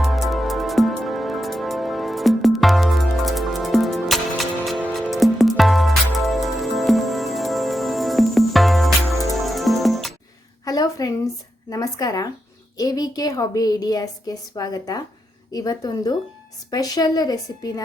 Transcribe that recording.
Hello friends, ನಮಸ್ಕಾರ. AVK hobby ಐಡಿಯಾಸ್ಗೆ ಸ್ವಾಗತ. ಇವತ್ತೊಂದು ಸ್ಪೆಷಲ್ ರೆಸಿಪಿನ.